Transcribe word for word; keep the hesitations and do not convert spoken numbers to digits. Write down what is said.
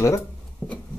Lira.